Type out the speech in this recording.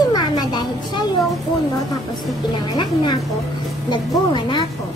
Mama dahil siya yung puno, tapos nung pinanganak na ako, nagbunga na ako.